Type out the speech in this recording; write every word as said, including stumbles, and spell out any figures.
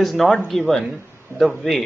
Is not given the way.